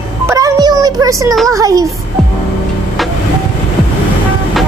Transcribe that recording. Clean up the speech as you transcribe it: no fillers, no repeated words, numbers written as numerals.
But I'm the only person alive.